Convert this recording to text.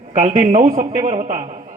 काल दिन 9 सप्टेंबर होता.